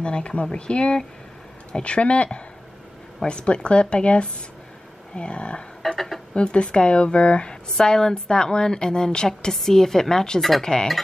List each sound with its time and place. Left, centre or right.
0.0 s a woman's voice: left
5.8 s a sound: centre
6.3 s a woman's voice: left
7.7 s a woman's voice: centre